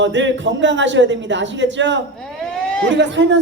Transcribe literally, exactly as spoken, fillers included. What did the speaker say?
늘 건강하셔야 됩니다. 아시겠죠? 네. 우리가 살면서.